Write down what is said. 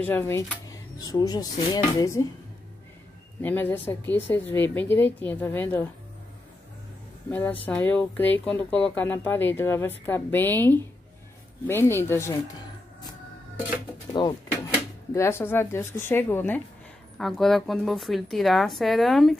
Já vem suja assim, às vezes, né? Mas essa aqui, vocês veem bem direitinho, tá vendo? Melação, eu creio que quando colocar na parede, ela vai ficar bem, bem linda, gente. Pronto. Graças a Deus que chegou, né? Agora, quando meu filho tirar a cerâmica,